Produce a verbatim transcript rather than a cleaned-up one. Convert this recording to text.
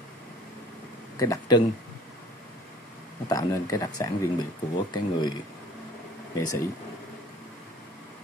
Cái đặc trưng nó tạo nên cái đặc sản riêng biệt của cái người nghệ sĩ.